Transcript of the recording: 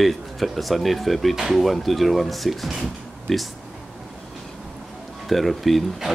Sunday, February 21, 2016. This Terrapin.